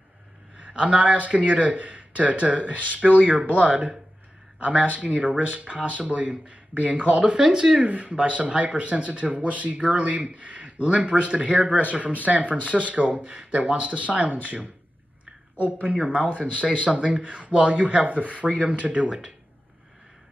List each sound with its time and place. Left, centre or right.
0.6 s speech: right
7.4 s speech: centre
7.8 s speech: right
15.8 s speech: right